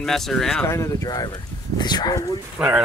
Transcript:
Mess around. Kind of the driver. All right.